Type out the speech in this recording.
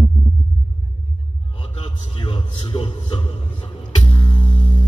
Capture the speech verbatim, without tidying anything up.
暁は集った。